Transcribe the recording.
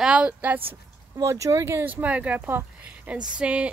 That's well, Jorgen is my grandpa, and